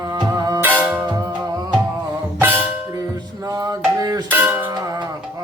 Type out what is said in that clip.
Krishna Krishna.